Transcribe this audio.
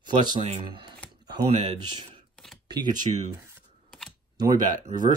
Fletchling, Honedge, Pikachu, Noibat, Reverse